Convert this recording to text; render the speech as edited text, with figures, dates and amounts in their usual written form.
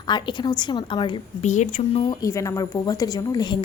আর এখানে হচ্ছে আমার বিয়ের জন্য, ইভেন আমার বৌভাতের জন্য লেহেঙ্গা।